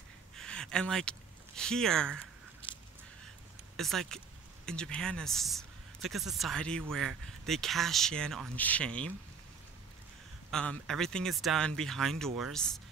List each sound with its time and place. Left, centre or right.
0.4 s speech: centre
2.6 s a sound: centre
3.7 s speech: centre
10.5 s speech: centre